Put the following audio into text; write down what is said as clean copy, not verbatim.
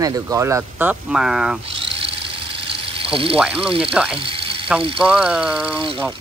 Này được gọi là tớp mà khủng hoảng luôn nha các bạn. Không có một.